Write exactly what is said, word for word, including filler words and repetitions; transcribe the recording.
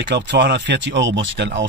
Ich glaube, zweihundertvierzig Euro muss ich dann aus.